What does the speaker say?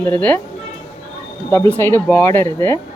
வந்துடுது. Double side border இது.